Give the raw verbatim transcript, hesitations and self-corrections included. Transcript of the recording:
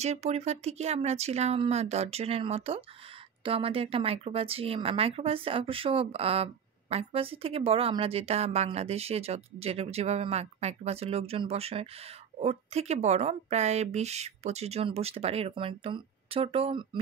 নিজের পরিবার থেকে আমরা ছিলাম দশজনের মতো। তো আমাদের একটা মাইক্রোবাসই, মাইক্রোবাস অবশ্য মাইক্রোবাসের থেকে বড়, আমরা যেটা বাংলাদেশে যত যেভাবে মাইক্রোবাসের লোকজন বসে ওর থেকে বড়, প্রায় বিশ পঁচিশ জন বসতে পারে এরকম একদম ছোট।